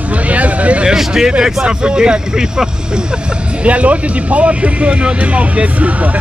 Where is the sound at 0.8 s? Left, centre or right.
Centre.